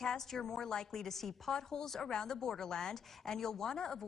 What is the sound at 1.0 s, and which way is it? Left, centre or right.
Speech, centre.